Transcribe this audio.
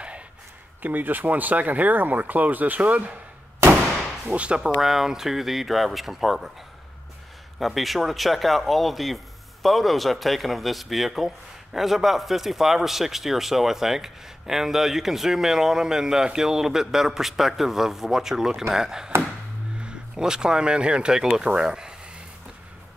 Give me just 1 second here. I'm going to close this hood. We'll step around to the driver's compartment. Now be sure to check out all of the photos I've taken of this vehicle. There's about 55 or 60 or so, I think. And you can zoom in on them and get a little bit better perspective of what you're looking at. Let's climb in here and take a look around.